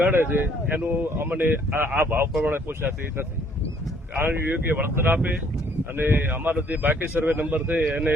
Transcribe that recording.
છે એનું અમને આ ભાવ પ્રમાણે પોસાતી નથી. આ યોગ્ય વળતર આપે અને અમારો જે બાકી સર્વે નંબર છે એને.